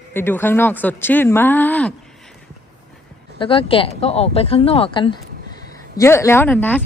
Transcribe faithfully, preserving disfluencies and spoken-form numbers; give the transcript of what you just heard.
ไปดูข้างนอกสดชื่นมาก แล้วก็แกะก็ออกไปข้างนอกกัน เยอะแล้วนะนะ